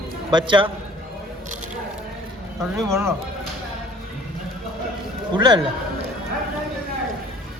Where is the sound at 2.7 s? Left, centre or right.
Centre.